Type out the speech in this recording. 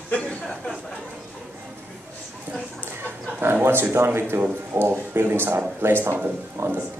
And once you're done with all buildings are placed on the